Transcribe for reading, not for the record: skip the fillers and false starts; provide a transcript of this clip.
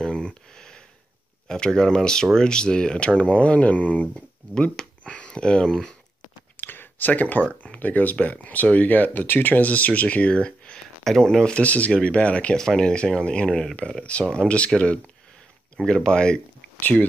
And after I got them out of storage, I turned them on and bloop. Second part that goes bad. So you got the two transistors are here. I don't know if this is going to be bad. I can't find anything on the internet about it. So I'm going to buy two of